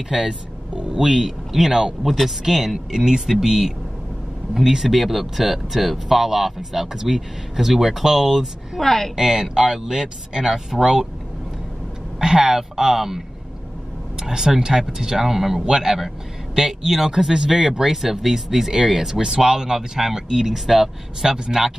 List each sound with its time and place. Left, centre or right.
0.1 s speech: centre
2.0 s speech: centre
8.8 s speech: centre
9.1 s speech: centre
12.2 s speech: centre
14.2 s speech: centre